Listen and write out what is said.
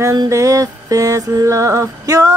And if it's love you're